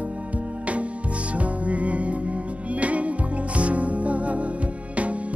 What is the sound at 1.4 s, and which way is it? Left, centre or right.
Music, right.